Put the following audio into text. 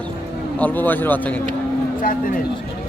অল্প বয়সের বাচ্চা কিন্তু। 4 দিনের।